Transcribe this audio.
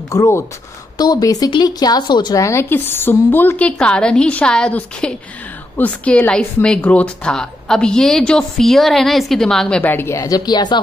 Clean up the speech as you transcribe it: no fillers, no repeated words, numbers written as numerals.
Growth. तो वो basically क्या सोच रहा है ना कि सुम्बुल के कारण ही शायद उसके लाइफ में ग्रोथ था। अब ये जो फियर है ना इसके दिमाग में बैठ गया है, जबकि ऐसा।